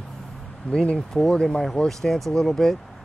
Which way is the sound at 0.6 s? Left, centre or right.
Centre.